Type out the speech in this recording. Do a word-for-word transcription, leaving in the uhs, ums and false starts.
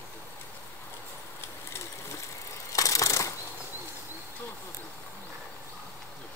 そうそうそう。